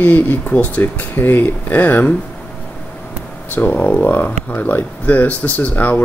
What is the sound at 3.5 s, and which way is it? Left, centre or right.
Speech, left.